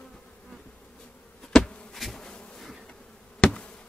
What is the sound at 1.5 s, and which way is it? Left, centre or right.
Bee, centre.